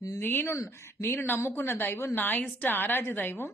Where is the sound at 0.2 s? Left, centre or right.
Left.